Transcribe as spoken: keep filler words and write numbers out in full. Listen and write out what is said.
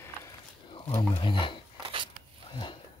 Ong rồi nè.